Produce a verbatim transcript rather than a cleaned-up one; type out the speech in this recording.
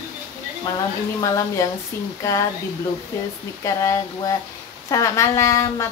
Malam ini malam yang singkat di Bluefields, Nicaragua. Selamat malam.